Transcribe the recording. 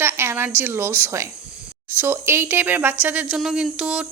Energy loss হয়। So এই টাইপের বাচ্চাদের জন্য কিন্তু।